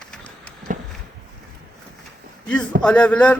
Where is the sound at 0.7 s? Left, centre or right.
Right.